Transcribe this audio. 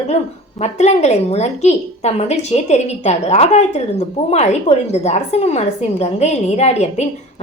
மத்தளங்களை முழங்கி தம் மகிழ்ச்சியை தெரிவித்தார்கள். ஆகாயத்திலிருந்து பூமாரி பொழிந்தது. அரசனும் அரசியும் கங்கையில் நீராடிய பின்.